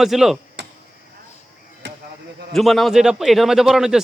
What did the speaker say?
হয়েছিল জুমার নামাজ, এটার মধ্যে পড়ানো হইতেছে।